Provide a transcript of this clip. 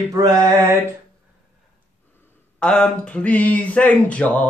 Bread. And please enjoy.